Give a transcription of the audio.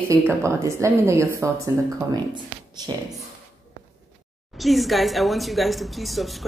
Think about this. Let me know your thoughts in the comments. Cheers. Please guys, I want you guys to please subscribe.